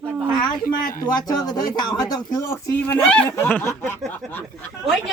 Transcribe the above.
ถ้าเฮาจะมาตั๋วเธอกระเทยเฒ่า เฮาต้องถือออกซิมานำ โอ้ย